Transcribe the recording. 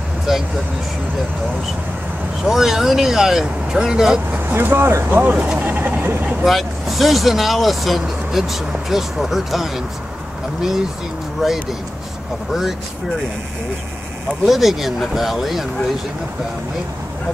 Thank goodness she did those. Sorry, Ernie, I turned it up. You got her, louder. But Susan Allison did some, just for her times, amazing writings of her experiences of living in the valley and raising a family.